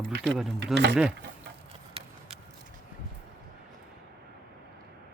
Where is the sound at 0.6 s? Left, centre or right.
Right.